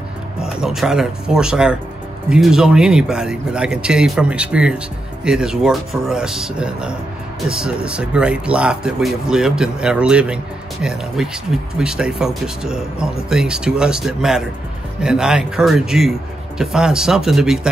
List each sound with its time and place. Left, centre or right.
0.4 s speech: centre